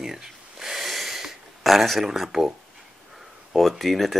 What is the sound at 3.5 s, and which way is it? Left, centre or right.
Speech, centre.